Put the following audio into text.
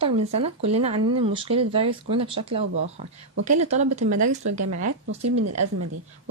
أكتر من سنة كلنا عانينا من مشكلة فيروس كورونا بشكل أو بآخر، وكان لطلبة المدارس والجامعات نصيب من الأزمة دي.